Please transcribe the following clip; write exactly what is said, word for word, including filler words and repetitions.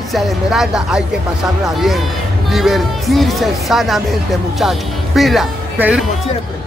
De Esmeralda hay que pasarla bien, divertirse sanamente, muchachos. Pila, como siempre.